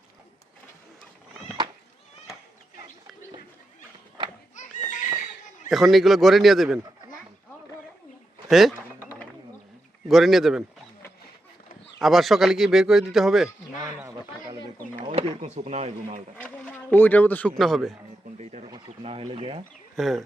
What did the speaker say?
এখন এগুলো ঘরে নিয়ে যাবেন? হ্যাঁ, ঘরে নিয়ে যাবেন। আবার সকালে কি বের করে দিতে হবে? না না, আবার সকালে বের না, ওই যে এরকম শুকনা হইব মালটা। ওইটার মতো শুকনা হবে। এরকম, এইটা এরকম শুকনা হলে যে। হ্যাঁ।